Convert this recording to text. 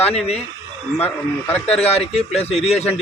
దానిని కలెక్టర్ గారికి plus irrigation.